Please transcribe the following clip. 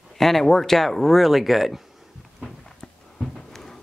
And it worked out really good.